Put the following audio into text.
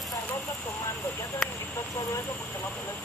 Carlota tomando, ya se le invitó todo eso porque no.